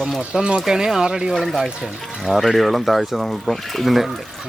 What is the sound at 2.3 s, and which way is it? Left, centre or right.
Speech, centre.